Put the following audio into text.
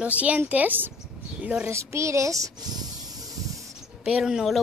Lo sientes, lo respires, pero no lo